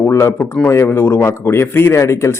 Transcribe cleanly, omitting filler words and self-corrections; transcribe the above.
உள்ள புற்றுநோயை வந்து உருவாக்கக்கூடிய ஃப்ரீ ரேடிக்கல்ஸ்.